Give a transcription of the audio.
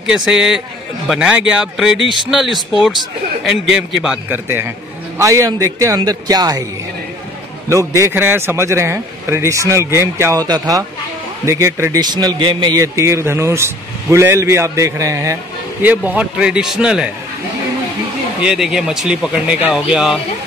तरीके से बनाया गया। अब traditional sports and game की बात करते हैं। आइए हम देखते हैं अंदर क्या है। ये लोग देख रहे हैं, समझ रहे हैं ट्रेडिशनल गेम क्या होता था। देखिए ट्रेडिशनल गेम में ये तीर धनुष गुलेल भी आप देख रहे हैं, ये बहुत ट्रेडिशनल है। ये देखिए मछली पकड़ने का हो गया।